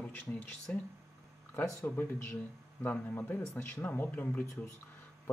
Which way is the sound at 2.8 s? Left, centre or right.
Left.